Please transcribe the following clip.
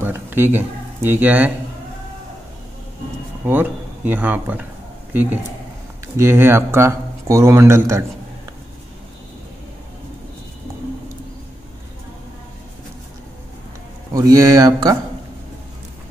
पर, ठीक है, ये क्या है, और यहाँ पर, ठीक है, ये है आपका कोरोमंडल तट। और ये है आपका।